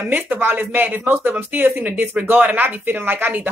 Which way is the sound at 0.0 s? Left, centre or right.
Right.